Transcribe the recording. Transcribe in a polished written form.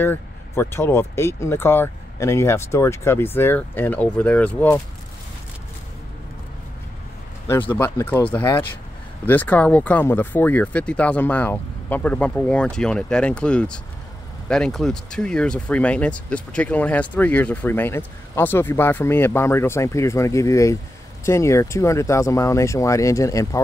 For a total of 8 in the car, and then you have storage cubbies there and over there as well. There's the button to close the hatch. This car will come with a 4-year, 50,000 mile bumper-to-bumper warranty on it. That includes 2 years of free maintenance. This particular one has 3 years of free maintenance. Also, if you buy from me at Bommarito St. Peter's, we're going to give you a 10-year, 200,000 mile nationwide engine and power.